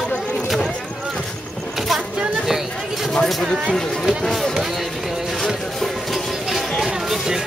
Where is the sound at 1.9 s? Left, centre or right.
Centre.